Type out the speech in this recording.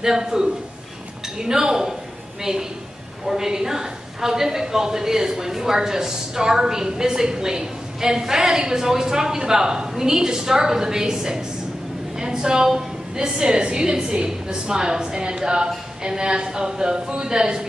Them food. You know, maybe, or maybe not, how difficult it is when you are just starving physically. And Fatty was always talking about, we need to start with the basics. And so this is, you can see the smiles and that of the food that is